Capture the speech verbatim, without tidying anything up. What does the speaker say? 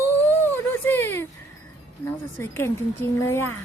ดูสิ น้องสวยๆเก่งจริง ๆ เลยอ่ะ